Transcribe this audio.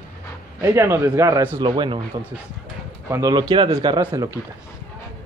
Ella no desgarra, eso es lo bueno. Entonces, cuando lo quiera desgarrar, se lo quitas.